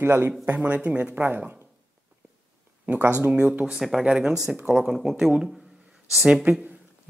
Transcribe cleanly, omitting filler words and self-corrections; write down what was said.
Aquilo ali permanentemente para ela. No caso do meu, eu estou sempre agregando, sempre colocando conteúdo, sempre.